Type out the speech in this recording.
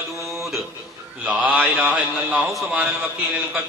الودود. لا إله إلا الله سبحان الوكيل.